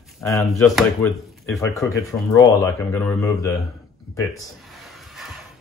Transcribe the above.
And just like with, if I cook it from raw, like I'm gonna remove the pits.